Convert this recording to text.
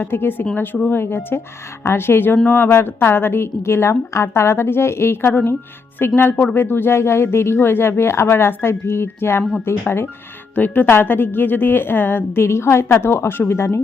থেকে সিগন্যাল শুরু হয়ে গেছে, আর সেই জন্য আবার তাড়াতাড়ি গেলাম। আর তাড়াতাড়ি যাই এই কারণেই, সিগন্যাল পড়বে দু জায়গায়, দেরি হয়ে যাবে, আবার রাস্তায় ভিড় জ্যাম হতেই পারে। তো একটু তাড়াতাড়ি গিয়ে যদি দেরি হয় তাতেও অসুবিধা নেই।